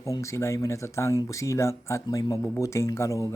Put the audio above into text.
Kung sila ay may natatanging busilak at may mabubuting kalooban.